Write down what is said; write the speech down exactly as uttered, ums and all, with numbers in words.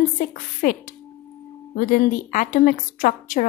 Fit within the atomic structure.